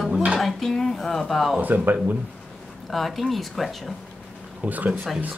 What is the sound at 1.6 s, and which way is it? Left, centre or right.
Speech, right.